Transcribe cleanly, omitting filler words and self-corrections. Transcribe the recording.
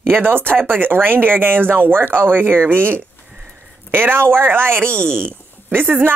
Yeah, those type of reindeer games don't work over here, B. It don't work like these. This is not.